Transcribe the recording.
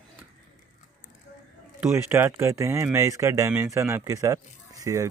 तो स्टार्ट करते हैं। मैं इसका डायमेंशन आपके साथ शेयर।